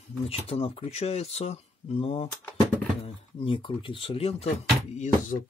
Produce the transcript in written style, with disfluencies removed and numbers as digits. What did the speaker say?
Значит, она включается, но не крутится лента из-за